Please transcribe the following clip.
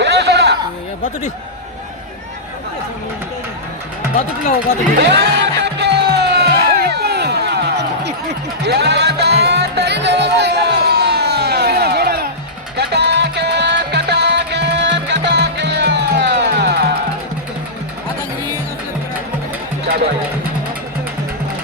बातुटी बातुटी लाव बातुटी. चालू आहे.